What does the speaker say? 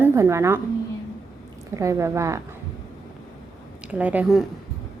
เพิ่นว่าเนาะ แม่น ก็เลยแบบว่า ก็เลยได้ฮู้